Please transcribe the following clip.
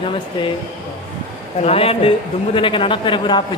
ನಮಸ್ತೆ. ರಾಯಂಡ್ ದುಂಬುದಲೆಕ ನಡಪೆರೆ ಪೂರ.